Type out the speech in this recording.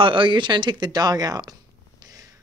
Oh, you're trying to take the dog out.